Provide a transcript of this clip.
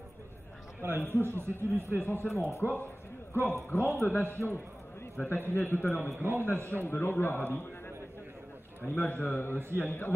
Voilà, une souche qui s'est illustrée essentiellement en Corse. Corse, grande nation, je la taquinais tout à l'heure, mais grande nation de l'Anglo-Arabie. À l'image aussi, Anita.